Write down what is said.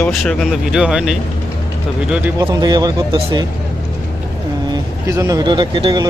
অবশ্যই কিন্তু ভিডিও হয়নি, তো ভিডিওটি প্রথম থেকে আবার করতেছি। কী জন্য ভিডিওটা কেটে গেল।